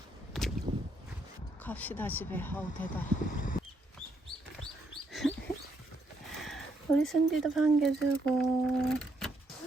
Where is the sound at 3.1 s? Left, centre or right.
Left.